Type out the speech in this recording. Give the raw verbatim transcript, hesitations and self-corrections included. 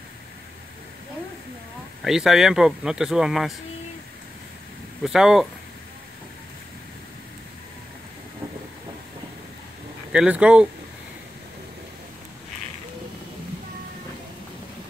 Ahí está bien, Pop, no te subas más. Gustavo. Okay, let's go.